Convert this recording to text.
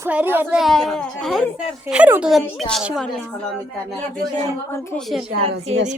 Her yerde her odada bir kişi var ya. Arkadaşlar.